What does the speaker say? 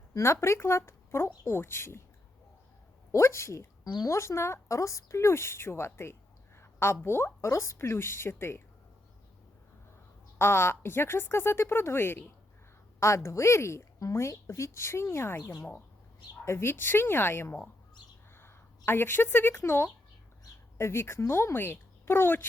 Наприклад, про очі. Очі можна розплющувати або розплющити. А як же сказати про двері? А двері ми відчиняємо. Відчиняємо. А якщо це вікно? Вікно ми.